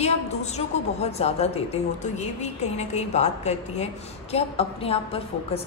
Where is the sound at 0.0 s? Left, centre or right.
Left.